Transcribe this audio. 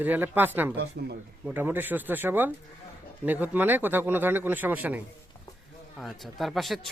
সিরিয়ালে 5 নাম্বার। 5 নম্বর। মোটামুটি সুস্থ সবল, নিখুঁত, মানে কোথাও কোনো ধরনের কোনো সমস্যা নেই। আচ্ছা, তার পাশে।